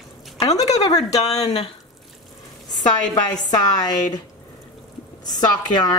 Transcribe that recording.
I don't think I've ever done side by side sock yarn.